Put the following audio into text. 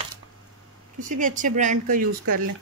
किसी भी अच्छे ब्रांड का यूज़ कर लें।